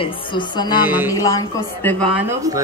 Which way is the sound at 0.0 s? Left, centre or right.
Centre.